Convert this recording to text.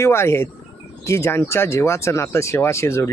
आहेत की ज्यांच्या जीवाचं नातं शिवाशी जोडले.